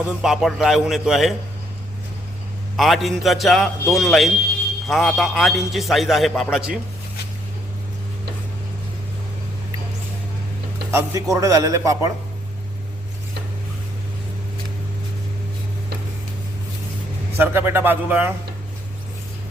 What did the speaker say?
मधून पापड ड्राय होऊन येतो आहे. 8 इंचाच्या दोन लाईन. हा आता 8 इंची साईज आहे पापडाची. अगदी कोरडे झालेले पापड. सरका बेटा बाजूला.